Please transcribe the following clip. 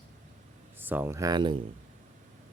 251